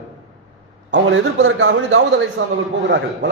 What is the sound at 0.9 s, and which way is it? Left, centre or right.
A man's voice, right.